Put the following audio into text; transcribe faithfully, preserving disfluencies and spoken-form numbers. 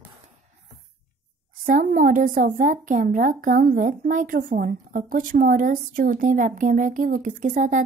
Some models of web camera come with microphone. और कुछ models जो होते हैं वेब कैमरा के वो किसके साथ आते?